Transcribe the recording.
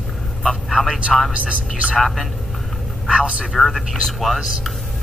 Of how many times this abuse happened, how severe the abuse was.